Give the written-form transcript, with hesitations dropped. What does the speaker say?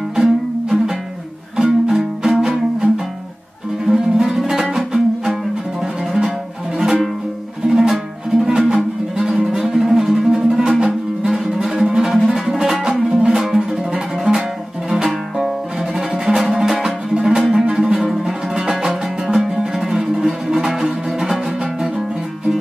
(no speech)